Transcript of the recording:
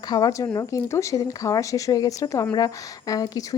খাওয়ার জন্য, কিন্তু সেদিন খাওয়ার শেষ হয়ে গেছিলো, তো আমরা কিছু।